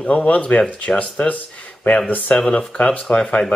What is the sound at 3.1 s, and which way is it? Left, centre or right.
Speech, left.